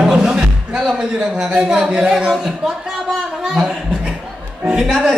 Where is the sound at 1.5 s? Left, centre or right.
Centre.